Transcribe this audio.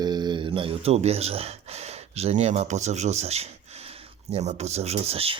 Na YouTubie, że nie ma po co wrzucać. Nie ma po co wrzucać.